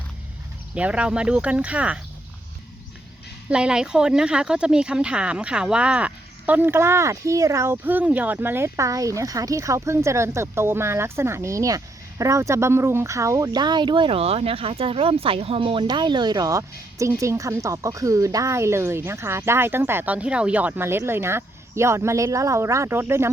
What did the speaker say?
เดี๋ยวเรามาดูกันค่ะ หลายๆคนนะคะก็จะมีคำถามค่ะว่าต้นกล้าที่เราเพิ่งหยอดเมล็ดไปนะคะ ที่เขาเพิ่งเจริญเติบโตมาลักษณะนี้เนี่ยเราจะบำรุงเขาได้ด้วยหรอนะคะ จะเริ่มใส่ฮอร์โมนได้เลยหรอ จริงๆคำตอบก็คือได้เลยนะคะ ได้ตั้งแต่ตอนที่เราหยอดเมล็ดเลยนะ หยอดเมล็ดแล้วเราราดรดด้วยน้ำ